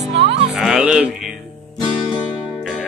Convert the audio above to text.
I love you.